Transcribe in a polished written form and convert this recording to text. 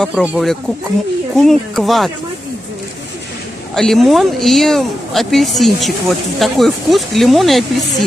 Попробовали кумкват. Лимон и апельсинчик. Вот такой вкус, лимон и апельсин.